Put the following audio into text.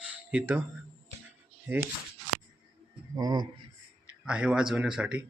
इथं हे आहे वाजवण्यासाठी.